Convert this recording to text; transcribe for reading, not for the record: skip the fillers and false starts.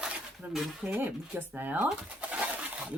그럼 이렇게 묶였어요.